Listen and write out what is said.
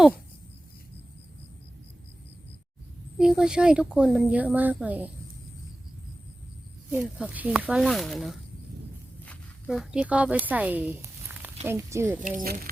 นี่ก็ใช่ทุกคนมันเยอะมากเลย เนี่ยผักชีฝรั่งอะเนาะ ที่เขาเอาไปใส่ แกงจืดอะไรเงี้ย